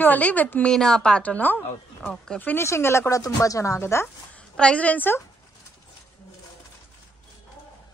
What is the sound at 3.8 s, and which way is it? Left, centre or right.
Speech, left.